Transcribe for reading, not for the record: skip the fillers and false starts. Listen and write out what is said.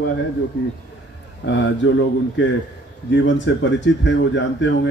हुआ है, जो कि जो लोग उनके जीवन से परिचित हैं वो जानते होंगे।